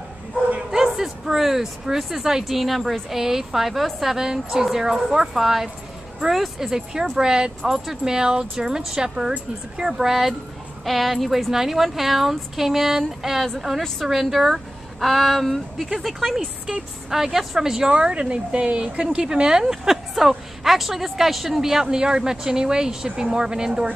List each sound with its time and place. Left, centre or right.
0.9 s speech: centre
7.6 s speech: centre